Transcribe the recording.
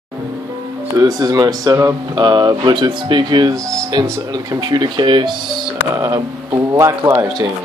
So this is my setup, Bluetooth speakers inside of the computer case, black lighting.